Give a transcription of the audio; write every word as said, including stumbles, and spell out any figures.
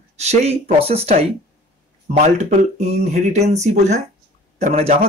সেই প্রসেসটাই মাল্টিপল ইনহেরিটেন্সই বোঝায়। তার মানে জাভা।